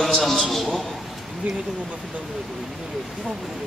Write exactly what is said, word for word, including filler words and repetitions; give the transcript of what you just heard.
선수. 인생 해준 것만 쓴다고 해가지고 이 노래 후반부에.